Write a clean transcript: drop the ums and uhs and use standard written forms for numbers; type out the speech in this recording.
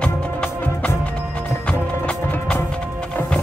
(no speech)